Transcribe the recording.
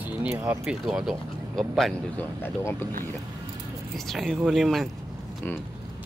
Sini habis tu tu. Reban tu tu. Tak ada orang pergi dah. It's trying holy man.